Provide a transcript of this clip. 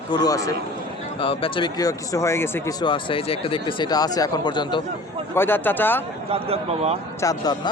গরু আছে, বেচা বিক্রি কিছু হয়ে গেছে, কিছু আছে। এই যে একটা দেখতেছি, এটা আছে এখন পর্যন্ত। কয় দাঁত চাচা? চার দাঁত বাবা। চার দাঁত না?